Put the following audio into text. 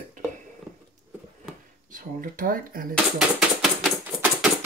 Just hold it tight and it's gone.